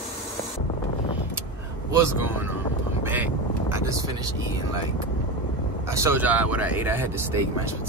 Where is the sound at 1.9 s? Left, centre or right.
Centre.